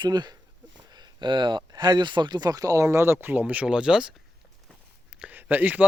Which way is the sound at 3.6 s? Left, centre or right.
Centre.